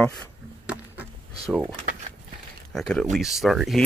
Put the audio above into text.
Off, so I could at least start here.